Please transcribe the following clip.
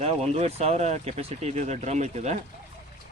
1,500 capacity ಇದೆ drum ಐತಿದ.